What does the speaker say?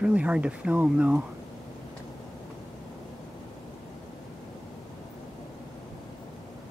Really hard to film though.